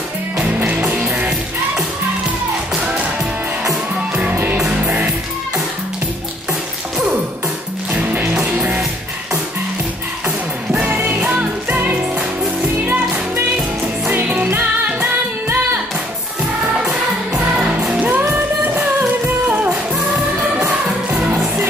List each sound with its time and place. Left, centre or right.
0.7 s music: right
4.8 s music: right
7.9 s music: right
8.5 s music: centre
10.7 s music: right
14.1 s music: right
17.6 s music: centre
18.8 s music: right
21.1 s music: right